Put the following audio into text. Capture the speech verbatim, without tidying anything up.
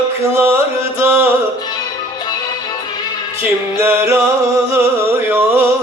Sokaklarda kimler ağlıyor?